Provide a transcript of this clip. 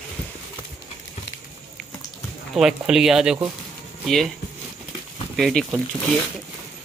तो भाई खुल गया, देखो ये पेटी खुल चुकी है।